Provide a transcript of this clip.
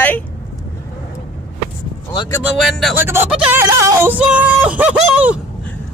Look at the window. Look at the potatoes! Oh!